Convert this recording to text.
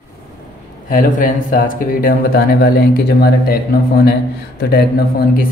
Hello friends, आज के video हम बताने वाले हैं कि जो हमारा टेक्नो फ़ोन है तो टेक्नो फ़ोन की।